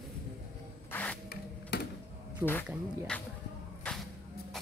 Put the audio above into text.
Chùa Cảnh Giác.